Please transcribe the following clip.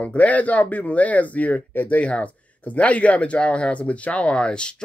I'm glad y'all beat them last year at their house, because now you got them at y'all house, which y'all are.